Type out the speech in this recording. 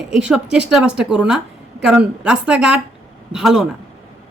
এইসব চেষ্টা বাষ্টা করো না, কারণ রাস্তাঘাট ভালো না।